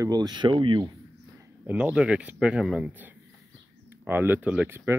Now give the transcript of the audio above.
I will show you another experiment, a little experiment.